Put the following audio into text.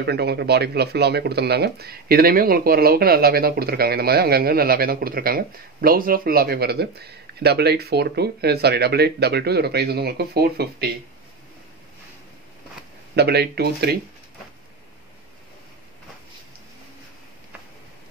Print உங்களுக்கு பாடி ஃபுல்லாமே கொடுத்துருந்தாங்க. இதுலேயுமே உங்களுக்கு ஓரளவுக்கு நல்லாவே தான் கொடுத்துருக்காங்க. இந்த மாதிரி அங்கங்கே நல்லாவே தான் கொடுத்துருக்காங்க. ப்ளவுஸில் ஃபுல்லாகவே வருது. 8842, சாரி 8822. இதோட ப்ரைஸ் வந்து உங்களுக்கு 450. 8823.